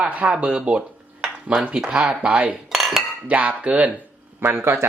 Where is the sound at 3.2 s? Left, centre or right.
Right.